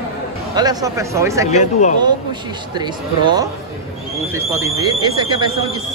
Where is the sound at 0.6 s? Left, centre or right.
Centre.